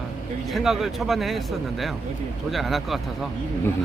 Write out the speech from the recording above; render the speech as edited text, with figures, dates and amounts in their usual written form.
생각을 초반에 했었는데요. 도저히 안 할 것 같아서.